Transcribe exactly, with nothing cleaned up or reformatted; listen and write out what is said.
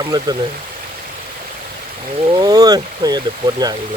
เลยตัวนี้ โอ้ยไม่งั้นเดี๋ยวปวดอย่างอีก